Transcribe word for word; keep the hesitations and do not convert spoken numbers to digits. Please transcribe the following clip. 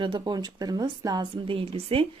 Burada boncuklarımız lazım değil bize.